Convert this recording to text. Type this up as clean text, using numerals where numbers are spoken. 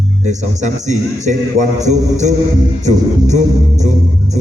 หนึ่ง สอง สาม สี่ เช็ค one two two two two two.